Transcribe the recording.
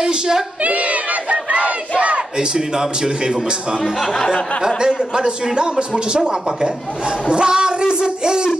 Feestje? Hier is een feestje! Hey Surinamers, jullie geven me schande. Ja, nee, maar de Surinamers moet je zo aanpakken, hè? Waar is het eten?